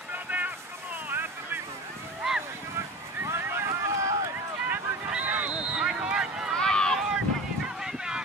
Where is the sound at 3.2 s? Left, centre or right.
Right.